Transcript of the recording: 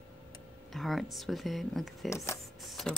hearts with it. Look at this, so